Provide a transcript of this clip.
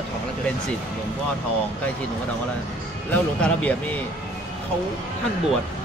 เป็นศิษย์หลวงพ่อทองใกล้ชิดหลวงพ่อทองก็แล้วหลวงตาระเบียบนี่เขาท่านบวช